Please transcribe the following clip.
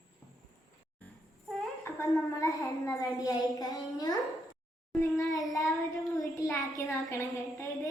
അപ്പം നമ്മളെ ഹെന്ന റെഡിയായി കഴിഞ്ഞു. നിങ്ങൾ എല്ലാവരും വീട്ടിലാക്കി നോക്കണം കേട്ടോ ഇത്.